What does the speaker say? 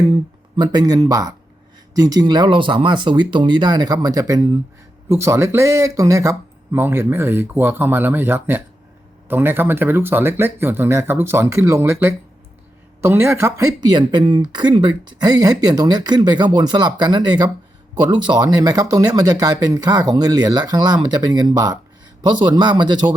มันเป็นเงินบาท จริง ๆ แล้วเราสามารถสวิตช์ตรงนี้ได้นะครับ มันจะเป็นลูกศรเล็ก ๆ ตรงนี้ครับ มองเห็นไหมเอ่ยกลัวเข้ามาแล้วไม่ชัดเนี่ย ตรงนี้ครับมันจะเป็นลูกศรเล็ก ๆ อยู่ตรงนี้ครับลูกศรขึ้นลงเล็ก ๆ ตรงนี้ครับให้เปลี่ยนเป็นขึ้นไปให้เปลี่ยนตรงนี้ขึ้นไปข้างบนสลับกันนั่นเองครับ กดลูกศรเห็นไหมครับ ตรงนี้มันจะกลายเป็นค่าของเงินเหรียญและข้างล่างมันจะเป็นเงินบาท เพราะส่วนมากมันจะโชว์